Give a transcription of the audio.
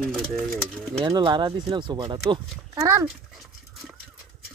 এনো লারা দিছিলাম সোফাটা তো। কারণ।